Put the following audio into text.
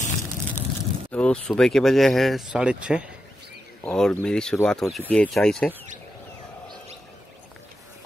तो सुबह के बजे है 6:30 और मेरी शुरुआत हो चुकी है चाय से।